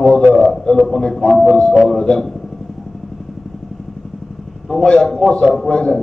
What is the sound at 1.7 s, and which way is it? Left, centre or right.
Speech, centre.